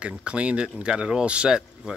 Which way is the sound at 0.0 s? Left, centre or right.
Centre.